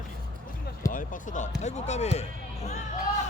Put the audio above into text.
아이, 빡세다. 아이고, 까비.